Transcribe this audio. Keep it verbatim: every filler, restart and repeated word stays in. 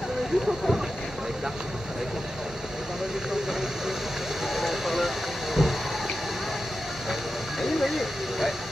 Avec l'arche, avec l'arche. Vas-y, vas-y. Ouais.